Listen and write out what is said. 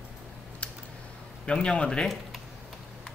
명령어들의.